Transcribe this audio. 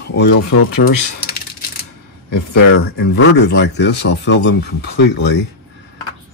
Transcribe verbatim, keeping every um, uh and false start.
Oil filters, if they're inverted like this, I'll fill them completely.